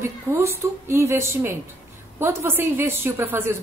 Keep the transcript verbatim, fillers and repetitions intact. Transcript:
Custo e investimento. Quanto você investiu para fazer os